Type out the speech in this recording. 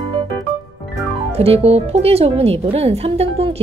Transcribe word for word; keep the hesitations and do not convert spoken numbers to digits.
그리고 폭이 좁은 이불은 삼 등분.